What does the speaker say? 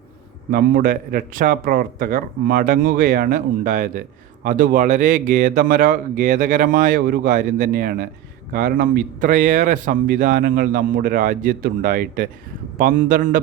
നമ്മുടെ രക്ഷാപ്രവർത്തകർ മടങ്ങുകയാണ് ഉണ്ടായത്. അത് വളരെ ഖേദകരമായ ഒരു കാര്യം തന്നെയാണ്. കാരണം ഇത്രയേറെ സംവിധാനങ്ങൾ നമ്മുടെ രാജ്യത്തുണ്ടായിട്ട് 12.